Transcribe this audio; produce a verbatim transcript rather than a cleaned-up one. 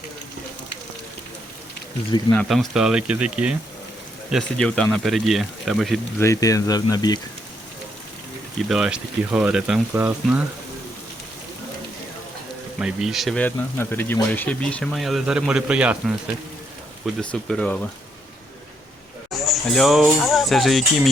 З вікна там столики такі. Я сидів там напереді, треба ще зайти за- на бік. Такий дощ, такі гори там класно. Тут найбільше видно, напереді може ще більше має, але зараз може прояснитися. Буде суперово. Алло, це же який мій.